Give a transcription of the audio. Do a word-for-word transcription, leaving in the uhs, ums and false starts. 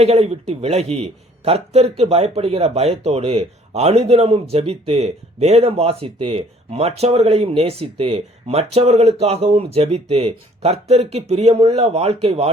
விட்டு விலகி கர்த்தருக்கு பயப்படுகிற பயத்தோடு அனுதினமும் ஜெபித்து, வேதம் வாசித்து, மற்றவர்களையும் நேசித்து, மற்றவர்களுக்காகவும் ஜெபித்து, கர்த்தருக்கு பிரியமுள்ள வாழ்க்கை.